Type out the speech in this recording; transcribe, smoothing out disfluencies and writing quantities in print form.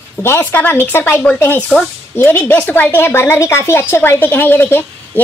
Gas का mixer pipe बोलते हैं इसको, ये भी बेस्ट क्वालिटी है। बर्नर भी काफी अच्छे क्वालिटी के हैं। ये देखिए, ये।